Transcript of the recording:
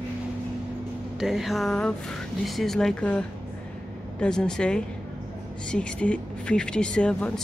They have, this is like a, doesn't say, 60, 57.